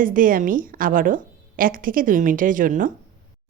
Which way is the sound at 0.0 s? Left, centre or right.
Right.